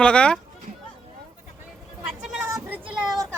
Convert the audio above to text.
மிளகா. பச்சை மிளகா ஃப்ரிட்ஜில் ஒரு.